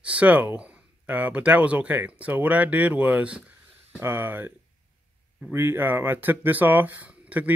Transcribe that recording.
So, but that was okay. So what I did was I took this off, took